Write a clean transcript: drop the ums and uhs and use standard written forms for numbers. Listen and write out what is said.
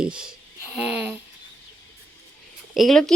হ্যাঁ। এগুলো কি?